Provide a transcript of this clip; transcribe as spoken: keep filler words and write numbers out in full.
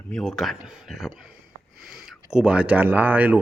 มีโอกาสนะครับ ครูบาอาจารย์หลายรูป